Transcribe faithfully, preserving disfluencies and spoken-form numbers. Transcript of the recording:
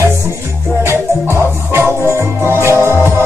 Secret of a woman.